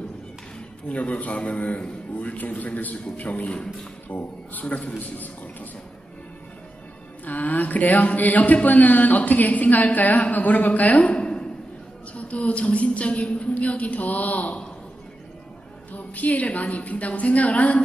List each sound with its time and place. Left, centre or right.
0.8 s a woman's voice: left
7.2 s a woman's voice: left
11.1 s a sound: left
12.1 s a woman's voice: left
15.9 s a woman's voice: left